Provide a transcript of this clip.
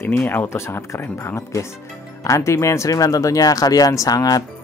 Ini auto sangat keren banget guys. Anti mainstream dan tentunya kalian sangat